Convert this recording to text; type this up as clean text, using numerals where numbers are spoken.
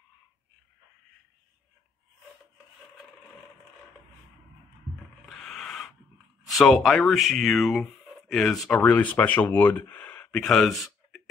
So Irish yew is a really special wood because